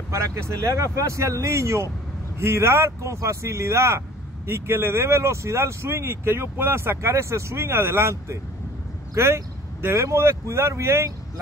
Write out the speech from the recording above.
Para que se le haga fácil al niño girar con facilidad y que le dé velocidad al swing y que ellos puedan sacar ese swing adelante. ¿Ok? Debemos de cuidar bien.